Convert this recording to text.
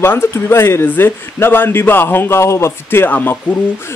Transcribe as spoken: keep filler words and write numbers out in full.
Tubanze tubibahereze n'abandi baho ngaho bafite amakuru.